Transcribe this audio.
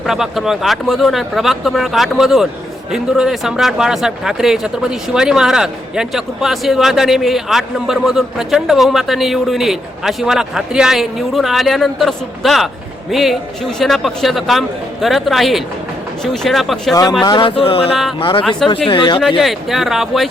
प्रभाग क्रमांक 8मधून आणि प्रभाग क्रमांक 8मधून हिंदू हृदय सम्राट बाळासाहेब ठाकरे, छत्रपती शिवाजी महाराज यांच्या कृपा आशीर्वादाने मी 8 नंबरमधून प्रचंड बहुमताने निवडून येईल अशी मला खात्री आहे. निवडून आल्यानंतर सुद्धा मी शिवसेना पक्षाचं काम करत राहील. शिवसेना पक्षाच्या माध्यमातून मला असंख्य महाराज, एक प्रश्न आहे. योजना ज्या आहेत त्या राबवायच्या.